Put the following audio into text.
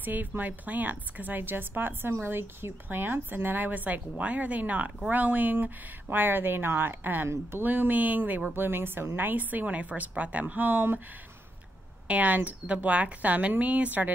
Save my plants, because I just bought some really cute plants, and then I was like, why are they not growing? Why are they not blooming? They were blooming so nicely when I first brought them home. And the black thumb in me started